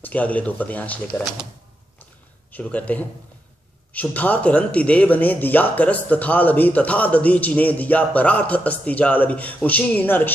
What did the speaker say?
उसके अगले दो पद्यांश लेकर आए हैं, शुरू करते हैं। शुद्धार्थ रंति देव ने दिया करस तथा लभी, तथा दधीचि ने दिया परार्थ अस्ति जाल भी। उशीनर।